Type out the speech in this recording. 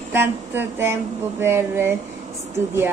Tanto tempo per studiare.